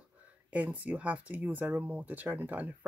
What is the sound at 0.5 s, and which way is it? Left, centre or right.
Speech, right.